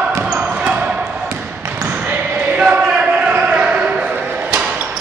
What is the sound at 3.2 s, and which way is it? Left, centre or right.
Basketball bounce, centre.